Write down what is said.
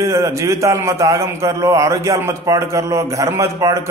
जीविताल मत आगम करलो, आरोग्याल मत पाड़ करलो, घर मत पाड़।